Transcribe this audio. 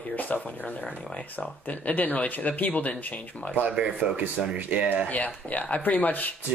Hear stuff when you're in there anyway, so it didn't really change. The people didn't change much. Probably very focused on your, yeah. Yeah. I pretty much.